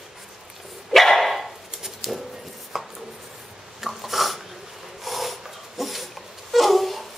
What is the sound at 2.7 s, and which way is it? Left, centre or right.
Chopping, centre.